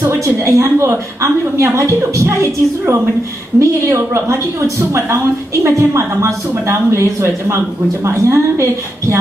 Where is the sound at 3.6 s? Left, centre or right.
Right.